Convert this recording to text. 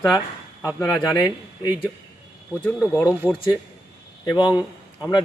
আপনারা জানেন এই যে প্রচণ্ড গরম পড়ছে এবং আমরা।